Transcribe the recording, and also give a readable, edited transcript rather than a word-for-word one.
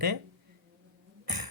అంటే.